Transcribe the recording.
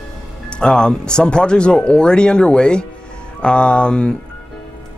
Some projects are already underway.